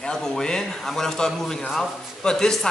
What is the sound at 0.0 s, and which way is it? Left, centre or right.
A man's voice, centre.